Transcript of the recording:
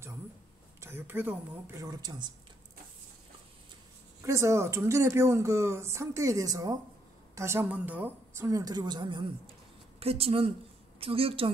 점. 자, 이 표도 뭐 별로 어렵지 않습니다. 그래서 좀 전에 배운 그 상태에 대해서 다시 한 번 더 설명을 드리고자 하면, fetch는 주기억장.